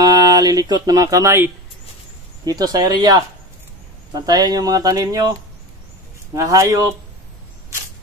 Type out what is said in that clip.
Lilikot na mga kamay dito sa area. Bantayan yung mga tanim nyo, mga hayop.